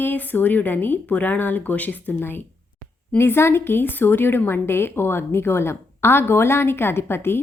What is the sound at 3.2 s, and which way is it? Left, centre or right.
Speech, left.